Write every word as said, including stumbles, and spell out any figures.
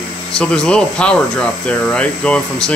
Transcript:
So there's a little power drop there, right? Going from single